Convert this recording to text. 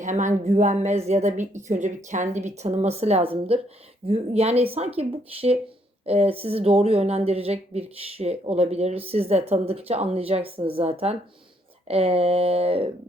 Hemen güvenmez ya da bir ilk önce bir kendi bir tanıması lazımdır. Yani sanki bu kişi sizi doğru yönlendirecek bir kişi olabilir. Siz de tanıdıkça anlayacaksınız zaten.